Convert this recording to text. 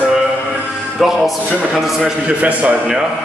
Doch auszuführen. Man kann sich zum Beispiel hier festhalten, ja.